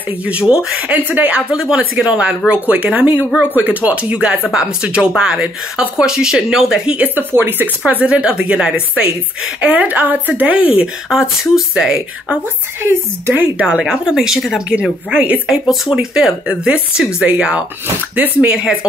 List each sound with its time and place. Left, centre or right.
0.3 s speech: centre
0.7 s speech: right
1.5 s speech: centre
7.0 s speech: right
8.0 s speech: centre
9.6 s speech: right
11.1 s speech: centre
13.3 s speech: right
13.7 s speech: centre
14.7 s speech: centre
15.6 s speech: centre